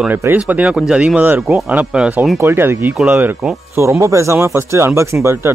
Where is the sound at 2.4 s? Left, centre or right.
Right.